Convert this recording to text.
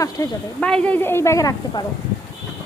নষ্ট হয়ে যাবে। বা এই যে এই ব্যাগে রাখতে পারো।